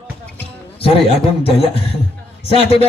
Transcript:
Sorry, Agung Jaya. 1 2.